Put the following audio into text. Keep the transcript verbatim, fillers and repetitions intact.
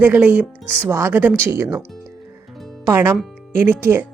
കളെയും സ്വാഗതം ചെയ്യുന്നു. പണം എനിക്ക്.